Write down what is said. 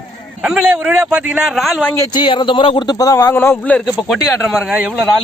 நண்பர்களே, ஒரு வழியா பாத்தீங்கன்னா இறால் வாங்கியாச்சு. 250 ரூபா கொடுத்து இப்பதான் வாங்கணும். உள்ள இருக்கு, இப்ப கொட்டி காட்டுற பாருங்க எவ்வளவு இறால்.